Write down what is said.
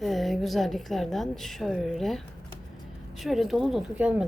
Güzelliklerden şöyle şöyle dolu dolu gelmeden.